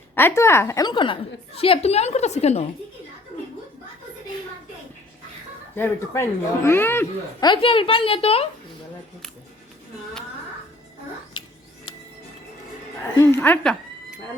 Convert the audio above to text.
এই তো এমন কেন শিয়াব, তুমি এমন করতেছো কেন? এই কি আমি পানি তো। আরেকটা।